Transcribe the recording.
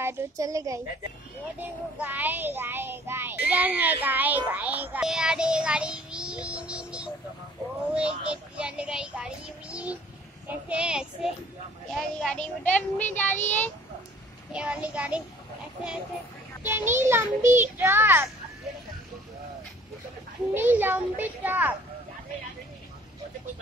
तो चले गई। वो देखो गाय गाय गाय, इधर है गाय गाय गाय। अरे गाड़ी नी नी, वो एक चल गई गाड़ी भी, ऐसे ऐसे। ये वाली गाड़ी उधर में जा रही है, ये वाली गाड़ी ऐसे ऐसे। इतनी लंबी ट्रक, इतनी लंबी ट्रक।